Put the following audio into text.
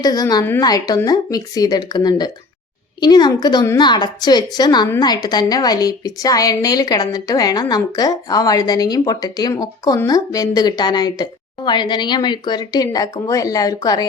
ഇത് നന്നായിട്ടൊന്ന് മിക്സ് ചെയ്തെടുക്കുന്നുണ്ട്. ഇനി നമുക്കിതൊന്ന് അടച്ചു വെച്ച് നന്നായിട്ട് തന്നെ വലിയിപ്പിച്ച് ആ എണ്ണയിൽ കിടന്നിട്ട് വേണം നമുക്ക് ആ വഴുതനങ്ങയും പൊട്ടറ്റയും ഒക്കെ ഒന്ന് വെന്ത് കിട്ടാനായിട്ട്. വഴുതനങ്ങ മെഴുക്കുപുരട്ടി ഉണ്ടാക്കുമ്പോൾ എല്ലാവർക്കും അറിയാം.